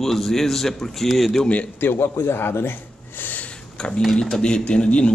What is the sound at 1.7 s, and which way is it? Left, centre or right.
A man's voice, left.